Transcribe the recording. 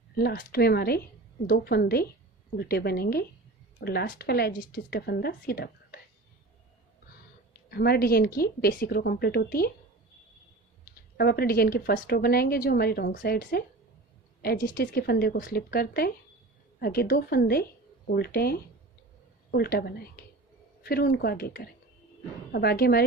Last में हमारे दो फंदे उल्टे बनेंगे और लास्ट वाला एज स्टिच का फंदा सीधा बनता है। हमारे डिजाइन की basic row complete होती है। अब अपने डिजाइन की फर्स्ट रो बनाएंगे जो हमारी रॉन्ग साइड से एज स्टिच के फंदे को स्लिप करते हैं, आगे दो फंदे उल्टे हैं, उल्टा बनाएंगे, फिर उनको आगे करेंगे। अब आगे हमारे।